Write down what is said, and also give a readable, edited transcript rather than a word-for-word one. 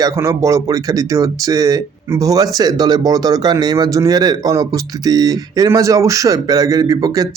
এখনও বড় পরীক্ষা দিতে হচ্ছে। ভোগাচ্ছে দলের বড় তারকা নেইমার জুনিয়রের অনুপস্থিতি। এর মাঝে অবশ্যই প্যারাগুয়ের বিপক্ষে।